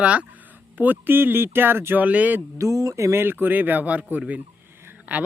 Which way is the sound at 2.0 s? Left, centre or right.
Right.